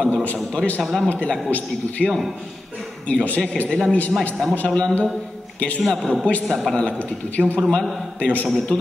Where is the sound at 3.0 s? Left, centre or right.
Left.